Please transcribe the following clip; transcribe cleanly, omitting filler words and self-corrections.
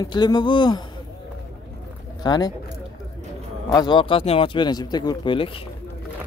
Bentleymi bu? Qani? Hozir orqasini ham ochib bering, bitta ko'rib qo'yaylik.